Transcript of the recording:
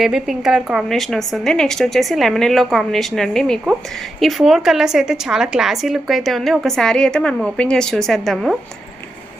Baby pink colour combination వస్తుంది. Next వచ్చేసి lemon yellow combination అండి. మీకు ఈ ఫోర్ కలర్స్ అయితే చాలా క్లాసీ లుక్ అయితే ఉంది. ఒక శారీ అయితే మనం ఓపెన్ చేసి చూసేద్దాము.